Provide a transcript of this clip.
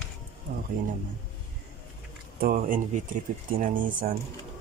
Okay naman. Ito, NV350 na Nissan.